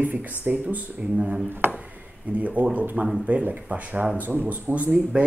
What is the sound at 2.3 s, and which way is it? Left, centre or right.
Speech, right.